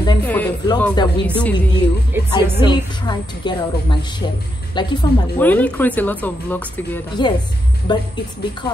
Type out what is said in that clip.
Then for the vlogs that we do with you, I really try to get out of my shell. Like if I'm alone, we really create a lot of vlogs together. Yes, but it's because